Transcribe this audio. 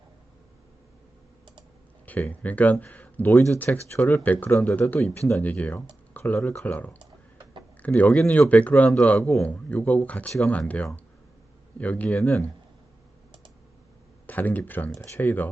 오케이. 그러니까 노이즈 텍스처를 백그라운드에다 또 입힌다는 얘기예요. 컬러를 컬러로. 근데 여기 있는 이 백그라운드하고 요거하고 같이 가면 안 돼요. 여기에는 다른 게 필요합니다. Shader.